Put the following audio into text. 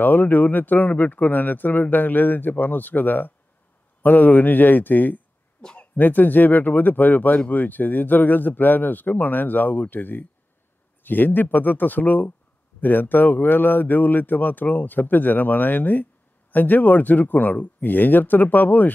కావాలంటే ఎవరి నెత్తిన పెట్టుకుని నా నెత్తిన పెట్టడానికి లేదని చెప్పి అనొచ్చు కదా. మళ్ళీ అదొక నిజాయితీ. నెత్తిన చేయబెట్టకపోతే పారిపోయి వచ్చేది. ఇద్దరు కలిసి ప్లాన్ వేసుకొని మా నాయన సాగుకొట్టేది. ఏంది పద్ధతి అసలు? మీరు ఎంత ఒకవేళ దేవుళ్ళు అయితే మాత్రం చంపేదేనా మా నాయన్ని అని చెప్పి వాడు తిరుక్కున్నాడు. ఏం చెప్తాడు పాపం.